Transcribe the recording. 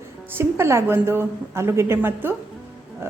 Simple ಆಗಿ ಒಂದು ಆಲೂಗೆಡ್ಡೆ ಮತ್ತು.